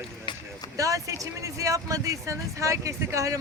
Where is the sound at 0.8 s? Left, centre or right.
Right.